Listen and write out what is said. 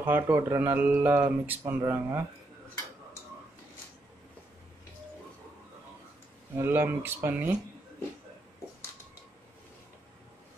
Hot வாட்டரை நல்லா mix பண்ணுறாங்க. நல்லா மிக்ஸ் பண்ணி.